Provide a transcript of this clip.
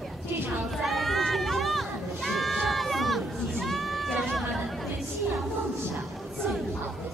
这场在东江畔的水上速度激情，将是他们对夕阳梦想最好的。